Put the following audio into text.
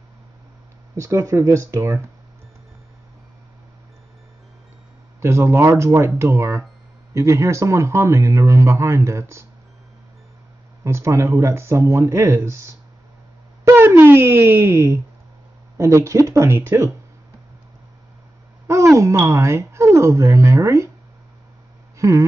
Let's go through this door. There's a large white door. You can hear someone humming in the room behind it. Let's find out who that someone is. Bunny! And a cute bunny, too. Oh my, hello there, Mary.